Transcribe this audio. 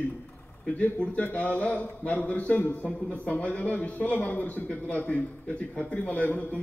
की जे पुढच्या काळाला मार्गदर्शन, संपूर्ण समाजाला, विश्वाला मार्गदर्शन करत राहतील याची खात्री मला आहे. म्हणून.